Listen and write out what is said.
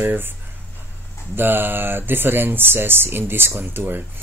The differences in this contour.